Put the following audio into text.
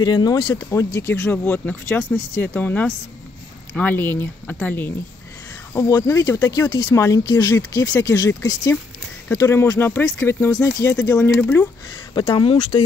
Переносят от диких животных. В частности, это у нас олени, от оленей. Вот, ну видите, вот такие вот есть маленькие жидкие, всякие жидкости, которые можно опрыскивать. Но вы знаете, я это дело не люблю, потому что